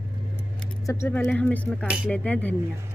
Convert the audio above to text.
सबसे पहले हम इसमें काट लेते हैं धनिया।